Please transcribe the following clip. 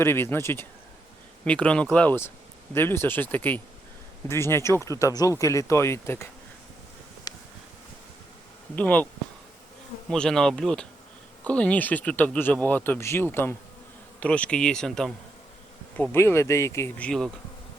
Привіт, значить, мікронуклеус. Дивлюся, щось такий двіжнячок, тут бджолки літають так. Думав, може, на обльот. Коли ні, щось тут так дуже багато бджіл, там трошки є, он там побили деяких бджілок.